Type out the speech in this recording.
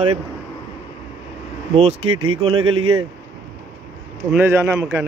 हमारे बॉस की ठीक होने के लिए हमने जाना मैकेनिक।